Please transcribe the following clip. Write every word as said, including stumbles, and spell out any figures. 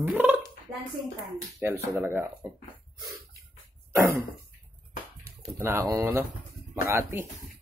Lansing time. Celso talaga ako. Punta na akong ano, Makati.